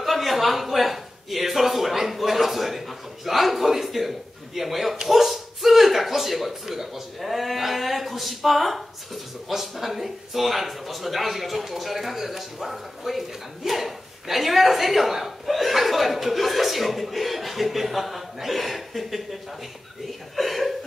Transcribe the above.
中身はあんこや。いや、そらそうやね。そらそうやね。あんこですけども。いや、もうええわ。腰、粒か腰でこい。粒か腰で。腰パン？そうそうそう、腰パンね。そうなんですよ。腰パン男子がちょっとおしゃれかっこいいだし、わあ、かっこいいみたいな。なんでやねん。何をやらせんねん、お前は。かっこいいの。恥ずかしいよ。何や。ええやん。